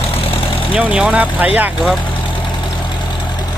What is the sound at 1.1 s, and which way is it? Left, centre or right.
Speech, right.